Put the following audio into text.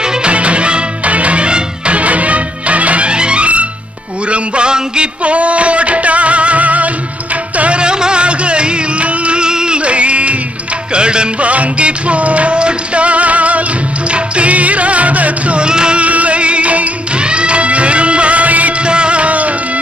உரம் வாங்கி போட்டால் தரமாக இல்லை, கடன் வாங்கி போட்டால் தீராத தொல்லை. எறும்பாய்த்தான்.